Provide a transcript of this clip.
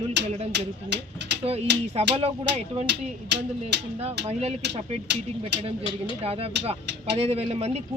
వెళ్ళడం జరుగుతుంది. సో ఈ సభలో కూడా ఎటువంటి ఇబ్బందులు లేకుండా మహిళలకి సపరేట్ సీటింగ్ పెట్టడం జరిగింది. దాదాపుగా 15,000 మంది.